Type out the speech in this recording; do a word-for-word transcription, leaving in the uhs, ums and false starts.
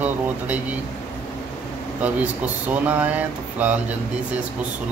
रोतड़े की। तो अभी इसको सोना है, तो फिलहाल जल्दी से इसको सुला।